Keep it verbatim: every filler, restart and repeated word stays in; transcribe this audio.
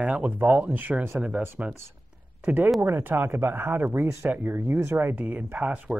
Matt with Vault Insurance and Investments. Today we're going to talk about how to reset your user I D and password.